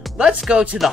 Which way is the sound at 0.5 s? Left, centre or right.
Right.